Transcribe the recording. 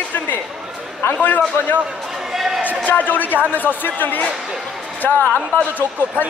준비. 안 걸리고 왔거든요. 십자 조르기 하면서 sweep 준비. 자, 안 봐도 좋고.